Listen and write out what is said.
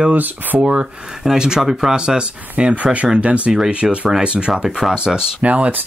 For an isentropic process and pressure and density ratios for an isentropic process. Now let's